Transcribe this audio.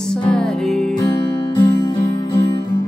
Sei.